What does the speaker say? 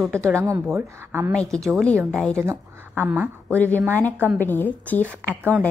Shoot തുടങ്ങുമ്പോൾ അമ്മയ്ക്ക് ജോലിയുണ്ടായിരുന്നു. അമ്മ ഒരു വിമാനക്കമ്പനിയിൽ ചീഫ് അക്കൗണ്ടന്റായിരുന്നു.